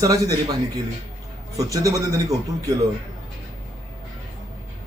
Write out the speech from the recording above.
परिसराची त्यांनी पाहणी केली, स्वच्छतेबद्दल त्यांनी कौतुक केलं.